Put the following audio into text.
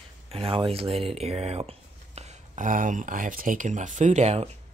And I always let it air out. I have taken my food out.